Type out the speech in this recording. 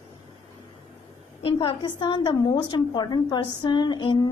In Pakistan, the most important person in